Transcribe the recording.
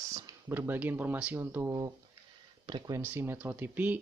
Berbagi informasi untuk frekuensi Metro TV.